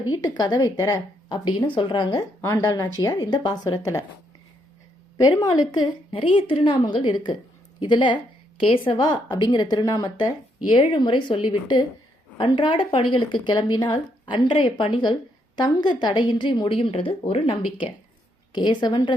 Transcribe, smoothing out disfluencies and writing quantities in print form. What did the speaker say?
வீட்டு கதவை தர அப்படின்னு சொல்றாங்க ஆண்டாள் நாச்சியார் இந்த பாசுரத்துல. பெருமாளுக்கு நிறைய திருநாமங்கள் இருக்கு. இதுல கேசவா அப்படிங்கிற திருநாமத்தை 7 முறை சொல்லிவிட்டு அன்றாட பணிகளுக்கு கிளம்பினால் அன்றைய பணிகள் தங்கு தடையின்றி முடியும்ன்றது ஒரு நம்பிக்கை. கேசவன்ற.